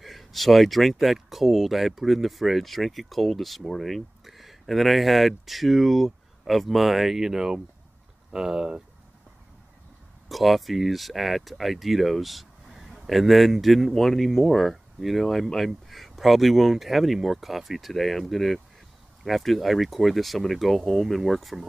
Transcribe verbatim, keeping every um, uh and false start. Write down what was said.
So I drank that cold. I had put it in the fridge, drank it cold this morning. And then I had two of my, you know, uh, coffees at Idito's, and then didn't want any more. You know, I'm, I'm probably won't have any more coffee today. I'm gonna, after I record this, I'm gonna go home and work from home.